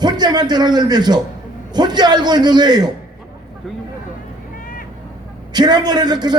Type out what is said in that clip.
혼자만 드나들면서 혼자 알고 있는 거예요. 지난번에도 그